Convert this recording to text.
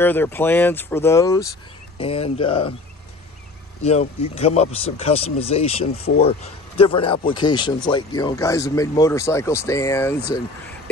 Their plans for those, and you know, you can come up with some customization for different applications, like, you know, guys have made motorcycle stands and